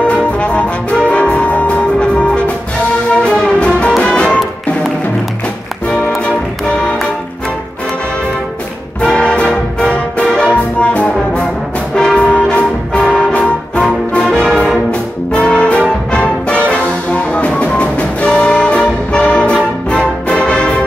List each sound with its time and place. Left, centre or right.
0.0 s brass instrument: centre
3.2 s music: centre
9.0 s music: centre